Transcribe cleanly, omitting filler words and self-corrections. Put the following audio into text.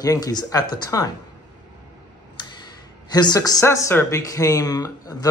Yankees at the time. His successor became the